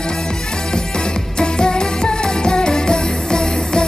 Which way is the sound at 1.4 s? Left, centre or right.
Centre.